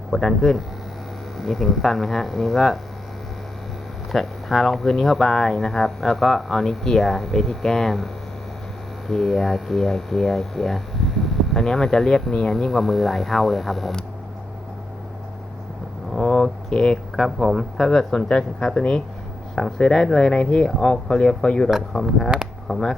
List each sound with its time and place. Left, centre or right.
0.1 s speech: centre
4.1 s speech: centre
16.1 s a sound: centre
17.3 s speech: centre